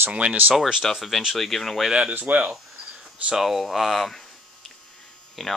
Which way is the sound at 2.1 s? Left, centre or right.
Right.